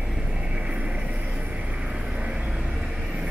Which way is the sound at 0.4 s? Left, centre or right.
Right.